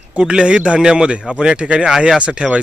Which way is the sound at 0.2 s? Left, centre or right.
Right.